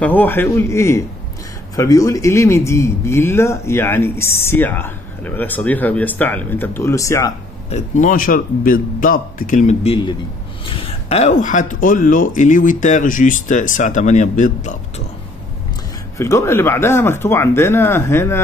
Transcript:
فهو هيقول إيه؟ فبيقول il est midi pile، يعني الساعة. خلي بالك صديقك بيستعلم، انت بتقول له الساعة 12 بالضبط، كلمة pile دي. أو هتقول له il est 8 heures juste، الساعة 8 بالضبط. في الجملة اللي بعدها مكتوب عندنا هنا.